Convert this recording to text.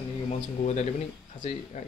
यो मनसुनको वेदरले पनि खासै।